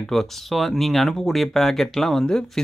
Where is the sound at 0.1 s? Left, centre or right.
Centre.